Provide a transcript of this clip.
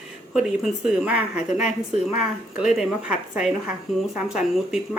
พอดีเพิ่นซื้อมาค่ะเจ้านายเพิ่นซื้อมาก็เลยได้มาผัดใส่เนาะค่ะหมูสามชั้นหมูติด